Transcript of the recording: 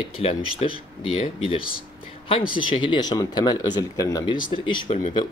Etkilenmiştir diyebiliriz. Hangisi şehirli yaşamın temel özelliklerinden birisidir? İş bölümü ve